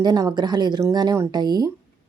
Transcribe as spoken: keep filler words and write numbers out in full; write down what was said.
నవగ్రహాలు ఎదురుగానే ఉంటాయి.